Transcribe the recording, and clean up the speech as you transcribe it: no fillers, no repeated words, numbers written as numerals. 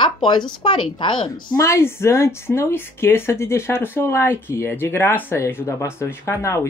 após os 40 anos. Mas antes, não esqueça de deixar o seu like, é de graça e ajuda bastante o canal.